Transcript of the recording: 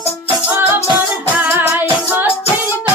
ও মোর high হতি।